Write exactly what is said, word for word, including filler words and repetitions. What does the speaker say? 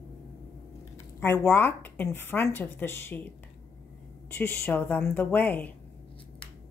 I walk in front of the sheep to show them the way.